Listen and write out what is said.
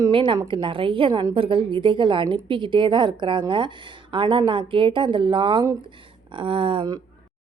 நமக்கு நிறைய நண்பர்கள் விதைகள் அனுப்பிக்கிட்டே தான் இருக்கிறாங்க. ஆனால் நான் கேட்ட அந்த லாங்.